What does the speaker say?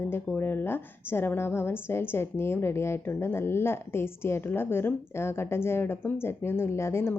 അതിന്റെ കൂടെയുള്ള ശരവണ ഭവൻ സ്റ്റൈൽ ചട്നിയും റെഡി ആയിട്ടുണ്ട്. നല്ല ടേസ്റ്റി ആയിട്ടുള്ള വെറും കട്ടൻ ചായയോടൊപ്പം ചട്നിയൊന്നും ഇല്ലാതെ നമുക്ക്.